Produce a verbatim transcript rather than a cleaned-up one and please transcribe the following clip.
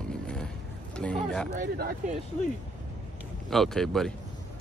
Man. Clean got. I can't sleep. Okay, buddy.